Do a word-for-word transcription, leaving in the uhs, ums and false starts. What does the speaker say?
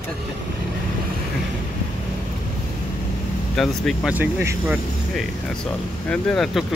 Doesn't speak much English, but hey, that's all. And there are tuk-tuk.